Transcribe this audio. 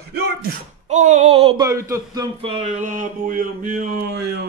Jaj, pff, ó, beütöttem, fáj a lábujjam, jaj, jaj.